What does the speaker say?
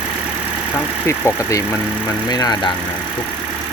ทั้งที่ปกติมันไม่น่าดังนะทุก